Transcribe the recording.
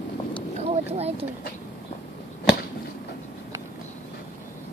What do I do?